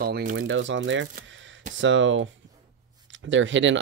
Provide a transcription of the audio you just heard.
Installing Windows on there. So they're hidden.